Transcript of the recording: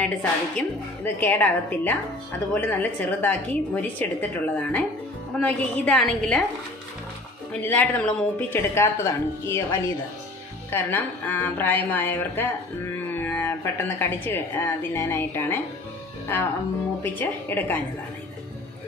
സാധിക്കും. ഇത് കേടാകത്തില്ല. അതുപോലെ നല്ല ചെറുതാക്കി മുരിച്ചെടുത്തിട്ടുള്ളതാണ്. അപ്പോൾ നോക്കി, ഇതാണെങ്കിൽ വലുതായിട്ട് നമ്മൾ മൂപ്പിച്ചെടുക്കാത്തതാണ് ഈ വലിയത്. കാരണം പ്രായമായവർക്ക് പെട്ടെന്ന് കടിച്ച് തിന്നാനായിട്ടാണ് മൂപ്പിച്ച് എടുക്കാഞ്ഞതാണ് ഇത്.